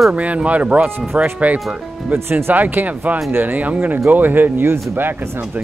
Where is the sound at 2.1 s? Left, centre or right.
Right.